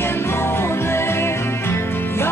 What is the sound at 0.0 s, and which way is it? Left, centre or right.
Music, left.